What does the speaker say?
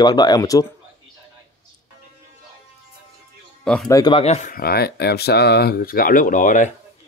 Các bác đợi em một chút. Đây các bác nhé. Đấy, em sẽ gạo nước của đó ở đây.